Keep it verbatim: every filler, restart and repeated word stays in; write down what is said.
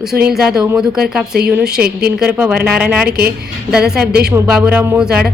Sunil Jadhav, Madhukar Kapse, Yunus Shaikh, Dinkar Pawar, Narayan Adke, Dadasaheb Deshmukh, Baburao Mojad.